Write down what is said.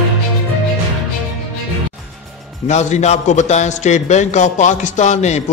नाज़रीन, आपको बताएं, state bank of Pakistan ने।